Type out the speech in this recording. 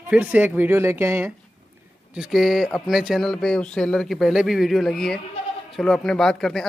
फिर से एक वीडियो लेके आए हैं जिसके अपने चैनल पे उस सेलर की पहले भी वीडियो लगी है। चलो अपने बात करते हैं।